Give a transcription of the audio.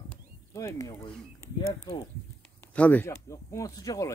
Doymuyor koyun. Yer soğuk. Tabii. Sıcak yok. Buna sıcak olacak.